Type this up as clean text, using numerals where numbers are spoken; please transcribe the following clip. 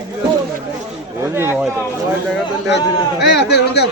এই।